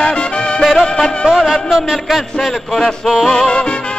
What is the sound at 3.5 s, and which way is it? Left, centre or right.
Music, left.